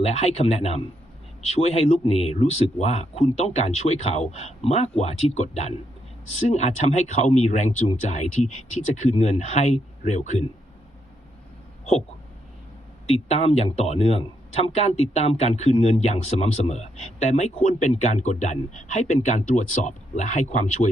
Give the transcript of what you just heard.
และให้คำแนะนำ ช่วยให้ลูกหนี้รู้สึกว่าคุณต้องการช่วยเขามากกว่าที่กดดัน ซึ่งอาจทำให้เขามีแรงจูงใจที่จะคืนเงินให้เร็วขึ้น 6. ติดตามอย่างต่อเนื่องทำการติดตามการคืนเงินอย่างสม่ำเสมอ แต่ไม่ควรเป็นการกดดัน ให้เป็นการตรวจสอบและให้ความช่วย